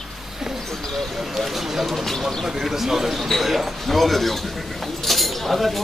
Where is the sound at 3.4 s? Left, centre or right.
Centre.